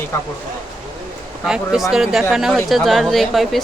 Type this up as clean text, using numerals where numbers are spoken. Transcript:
এই কাপড়গুলো। এক পিস করে দেখানো হচ্ছে, যার যে কয় পিস।